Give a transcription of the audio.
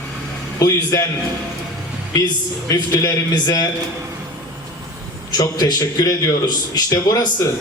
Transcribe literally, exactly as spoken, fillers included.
Bu yüzden biz müftülerimize çok teşekkür ediyoruz. İşte burası.